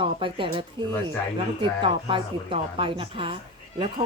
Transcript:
ต่อไปแต่ละที่แล้วก็ติดต่อไปติดต่อไปนะคะ แล้วเขา